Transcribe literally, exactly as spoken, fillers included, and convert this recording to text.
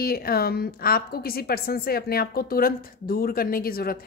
आपको किसी पर्सन से अपने आप को तुरंत दूर करने की ज़रूरत।